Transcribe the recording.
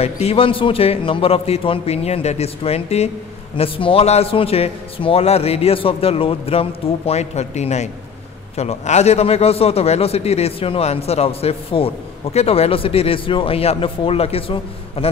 T1 શું છે? Number of teeth on pinion, that is 20. અને સ્મોલ આર શું છે? Small r, radius of the load drum, 2.39. ચલો, આ જે તમે કરશો તો વેલોસિટી રેશિયોનો આન્સર આવશે 4. ઓકે, તો વેલોસિટી રેશિયો અહીંયા આપણે 4 લખીશું અને.